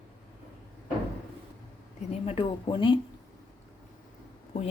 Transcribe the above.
ทีนี้มาดูพูนี้ พู